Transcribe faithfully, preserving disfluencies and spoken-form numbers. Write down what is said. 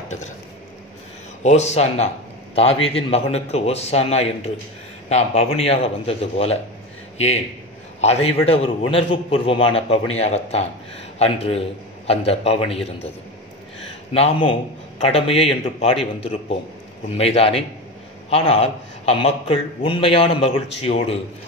காட்டுகிறது. ஓசானா, தாவீதின் மகனுக்கு ஓசானா என்று நாம் பவனியாக வந்தது போல, ஏன் அதைவிட ஒரு உணர்வுபூர்வமான பவனியாகத்தான் அன்று அந்த பவனி இருந்தது. நாமோ கடமையே என்று பாடி வந்திருப்போம், உண்மைதானே? ஆனால் அம்மக்கள் உண்மையான மகிழ்ச்சியோடு.